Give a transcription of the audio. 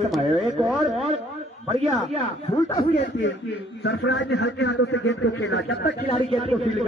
एक और बढ़िया फुल टॉस गेंद थी, सरफराज ने हल्के हाथों से गेंद को खेला, जब तक खिलाड़ी गेंद को फील्ड।